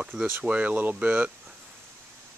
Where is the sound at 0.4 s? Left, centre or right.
Right.